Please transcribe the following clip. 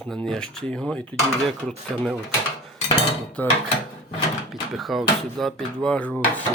На нижче його, і тоді викрутками отак підпихав сюди, підважував.